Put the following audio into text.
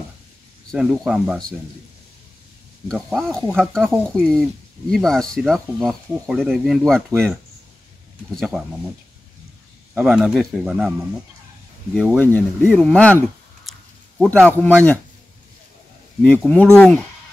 Sendi khukhwamba sendi. Nga khwakhukhakakho khwibasila khuba khukholela bindu atwela, khutsa khwamamo ta. Abana befe banamamo ta. Nga ewe wenyene lirumandu khutakhumanya ni kumulungo.